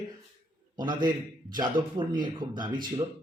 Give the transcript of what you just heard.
ওনাদের যাদবপুর নিয়ে খুব দাবি ছিল।